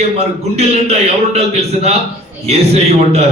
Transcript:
మన గుండెల నిండా ఎవరు ఉండాలి తెలిసినా? యేసయ్య ఉండాలి.